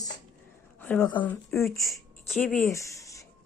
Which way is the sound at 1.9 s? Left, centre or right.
Centre.